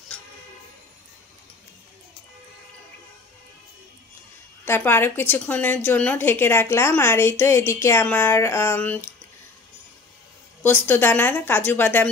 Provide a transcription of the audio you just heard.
তারপর আরও কিছুক্ষণের জন্য ঢেকে রাখলাম। আর এই তো এদিকে আমার পোস্তদানা কাজু বাদাম।